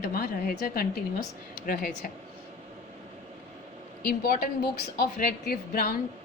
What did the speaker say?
રહે છે, કન્ટિન્યુઅસ રહે છે. Important books of Radcliffe Brown.